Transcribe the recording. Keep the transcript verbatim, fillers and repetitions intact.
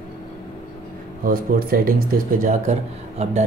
Hotspot settings, तो इस पर जाकर आप डायरेक्ट।